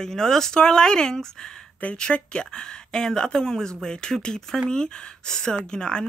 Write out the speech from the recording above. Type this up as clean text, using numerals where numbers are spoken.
You know those store lightings, they trick you. And the other one was way too deep for me. So, you know, I'm